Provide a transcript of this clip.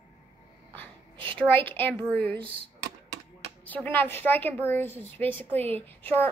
Strike and Bruise. So we're gonna have Strike and Bruise, which is basically short.